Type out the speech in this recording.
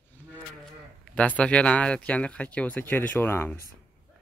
Dastavkalarni aytgandek, qayerga bo'lsa kelishaveramiz.